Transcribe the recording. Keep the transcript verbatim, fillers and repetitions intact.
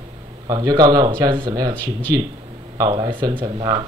好，你就告诉他我现在是什么样的情境，好，我来生成它。